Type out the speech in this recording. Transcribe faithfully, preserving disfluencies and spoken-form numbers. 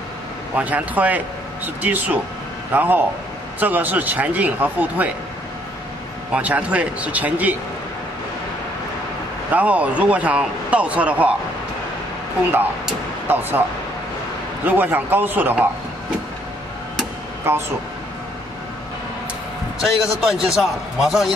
往前推是低速，然后这个是前进和后退，往前推是前进。然后如果想倒车的话，空档倒车；如果想高速的话，高速。这一个是断气刹，往上一。